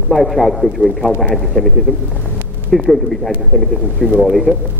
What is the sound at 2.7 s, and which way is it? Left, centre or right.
Speech, centre.